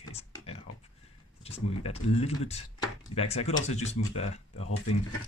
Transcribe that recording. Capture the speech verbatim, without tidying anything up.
Case, I hope. So just moving that a little bit back. So I could also just move the, the whole thing.